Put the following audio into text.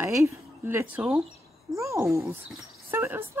Little rolls. So it was